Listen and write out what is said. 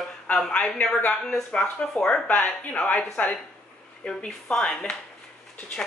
I've never gotten this box before, but you know, I decided it would be fun to check.